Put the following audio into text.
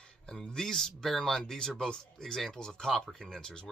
And these, bear in mind, these are both examples of copper condensers.